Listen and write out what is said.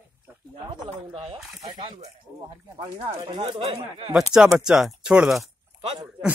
बच्चा बच्चा छोड़ दा।